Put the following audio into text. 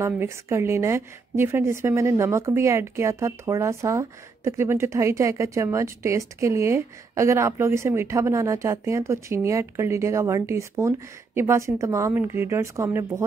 Mix कर लेना है। जी फ्रेंड्स, इसमें मैंने नमक भी ऐड किया था थोड़ा सा, तकरीबन चौथाई चाय का चम्मच टेस्ट के लिए। अगर आप लोग इसे मीठा बनाना चाहते हैं तो चीनी ऐड कर लीजिएगा 1 टीस्पून। ये बस इन तमाम इंग्रेडिएंट्स को हमने बहुत